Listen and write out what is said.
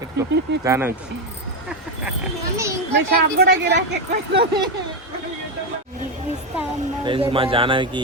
జానవికి. మీ shop కూడా గిరాకీ ఎక్కువ. ఫ్రెండ్స్, మా జానవికి.